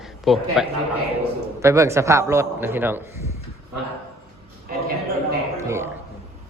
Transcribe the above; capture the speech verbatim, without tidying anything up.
โอ้ไปไปเบิ่งสภาพรถนะพี่น้อง นี่.